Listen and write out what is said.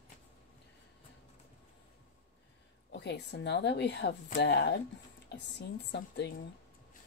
Okay, so now that we have that, I've seen something.